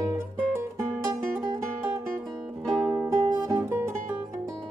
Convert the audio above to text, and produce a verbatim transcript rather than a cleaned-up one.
(no speech)